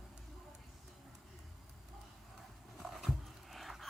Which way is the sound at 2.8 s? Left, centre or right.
Centre.